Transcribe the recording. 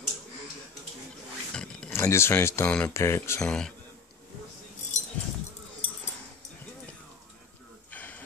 I just finished throwing a pick, so.